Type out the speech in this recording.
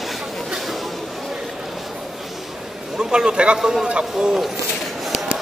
오른팔로 대각선으로 잡고.